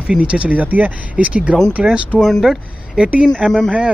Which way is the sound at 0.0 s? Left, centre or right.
Centre.